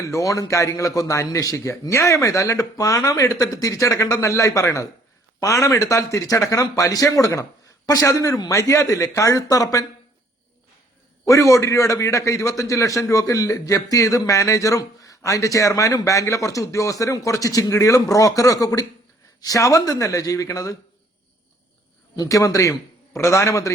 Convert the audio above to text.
ലോണും കാര്യങ്ങളൊക്കെ ഒന്ന് അന്വേഷിക്കുക. ന്യായമായത്. അല്ലാണ്ട് പണം എടുത്തിട്ട് തിരിച്ചടക്കണ്ടെന്നല്ല ഈ പറയണത്. പണം എടുത്താൽ തിരിച്ചടക്കണം, പലിശയും കൊടുക്കണം. പക്ഷെ അതിനൊരു മര്യാദയില്ലേ? കഴുത്തറപ്പൻ 1 കോടി രൂപയുടെ വീടൊക്കെ 25 ലക്ഷം രൂപക്ക് ജപ്തി ചെയ്ത് മാനേജറും അതിന്റെ ചെയർമാനും ബാങ്കിലെ കുറച്ച് ഉദ്യോഗസ്ഥരും കുറച്ച് ചിങ്കിടികളും ബ്രോക്കറും ഒക്കെ കൂടി ശവം തിന്നല്ലേ ജീവിക്കണത്. മുഖ്യമന്ത്രിയും പ്രധാനമന്ത്രിയും.